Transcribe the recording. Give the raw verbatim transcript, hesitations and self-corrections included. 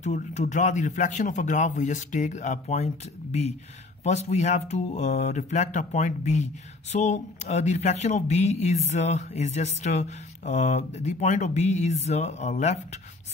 To, to draw the reflection of a graph, we just take a point B. First we have to uh, reflect a point B. So uh, the reflection of B is, uh, is just uh, uh, the point of B is uh, uh, left.